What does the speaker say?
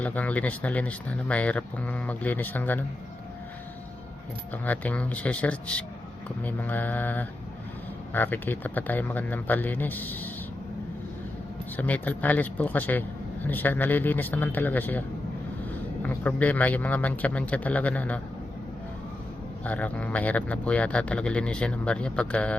Talagang linis na linis na, ano, mahirap pong maglinis ng ganun. Yung pang ating isi-search kung may mga makikita pa tayo magandang palinis. Sa metal polish po kasi, ano siya, nalilinis naman talaga siya. Ang problema, yung mga mantsa-mantsa talaga na ano, parang mahirap na po yata talaga linisin ang barya pagka.